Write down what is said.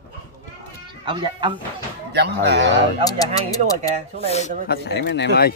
Ông già, ông chấm là ông già hai nghỉ luôn rồi kìa, xuống đây đi tôi nói hết sảy mấy anh em ơi.